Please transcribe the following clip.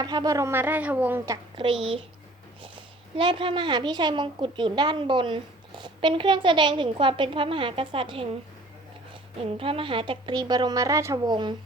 พระบรมราชวงศ์จักรี และพระมหาพิชัยมงกุฎอยู่ด้านบน เป็นเครื่องแสดงถึงความเป็นพระมหากษัตริย์แห่งพระมหาจักรีบรมราชวงศ์